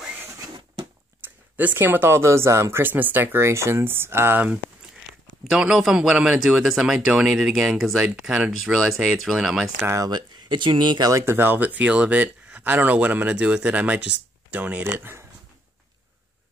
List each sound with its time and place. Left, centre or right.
1.2 s speech: right
2.8 s speech: right
5.4 s speech: centre
9.8 s speech: right
10.1 s speech: right
11.1 s speech: right